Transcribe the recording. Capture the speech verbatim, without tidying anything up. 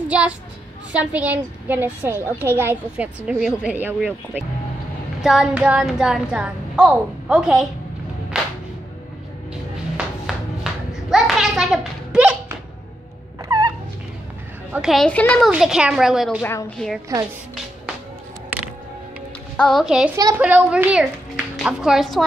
Just something I'm gonna say. Okay, guys, let's get to the real video real quick. Done, done, done, done. Oh, okay. Let's dance like a bitch. Okay, it's gonna move the camera a little round here, cause... Oh, okay, it's gonna put it over here. Of course,